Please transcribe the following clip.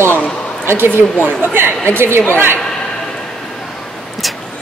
Song. I'll give you one. Okay. I give you one. All right.